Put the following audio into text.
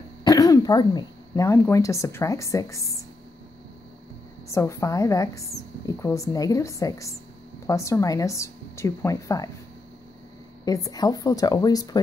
Pardon me. Now I'm going to subtract 6. So 5x equals negative 6 plus or minus 2.5. It's helpful to always put